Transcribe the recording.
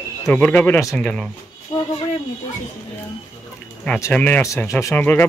তো বোরকা পরে আসছেন কেন? বোরকা পরে এমনিতে এসেছি ভাইয়া। আচ্ছা, এমনি আসছেন, সবসময় বোরকা।